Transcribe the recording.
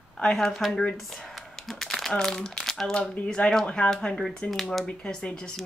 I have hundreds. I love these. I don't have hundreds anymore because they just